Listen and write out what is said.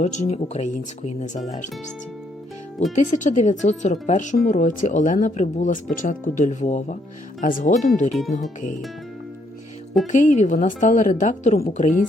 Відродженню української незалежності. У 1941 році Олена прибула спочатку до Львова, а згодом до рідного Києва. У Києві вона стала редактором української.